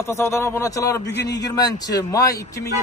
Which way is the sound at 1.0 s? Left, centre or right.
Left.